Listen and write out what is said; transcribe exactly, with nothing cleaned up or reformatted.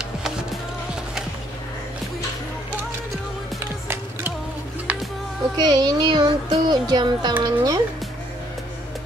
Oke, ini untuk jam tangannya.